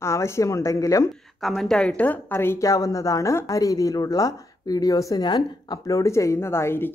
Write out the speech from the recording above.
ആവശ്യമുണ്ടെങ്കിലും കമൻറ്റായിട്ട് അറിയിക്കാവുന്നതാണ്. ആ രീതിയിലുള്ള വീഡിയോസ് ഞാൻ അപ്ലോഡ് ചെയ്യുന്നതായിരിക്കും.